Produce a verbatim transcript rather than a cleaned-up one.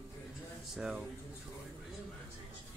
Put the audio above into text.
So.